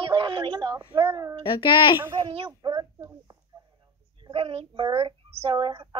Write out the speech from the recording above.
Myself. Bird. Okay. I'm gonna mute Bird. I'm gonna mute Bird. So.